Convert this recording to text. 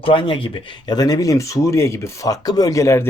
Ukrayna gibi ya da ne bileyim Suriye gibi farklı bölgelerde.